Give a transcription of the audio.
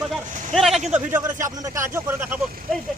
বাজার। এর আগে কিন্তু ভিডিও করেছি, আপনাদের কাজও করে দেখাবো। এই।